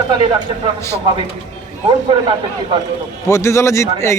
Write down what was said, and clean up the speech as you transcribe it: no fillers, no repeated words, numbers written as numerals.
চালিয়ে যাচ্ছেন প্রাণবন্তভাবে, গোল করে তাকে ফিরবার জন্য। পত্নীতলা জিত।